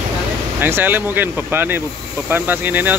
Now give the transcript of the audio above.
Engsele mungkin beban pas ngene ini.